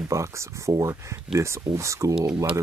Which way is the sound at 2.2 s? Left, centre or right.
Right.